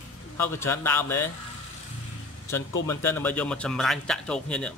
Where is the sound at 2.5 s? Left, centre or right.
Centre.